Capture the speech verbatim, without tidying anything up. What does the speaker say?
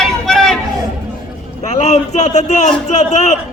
त्याला आमच्या हातात दे, आमच्या हातात.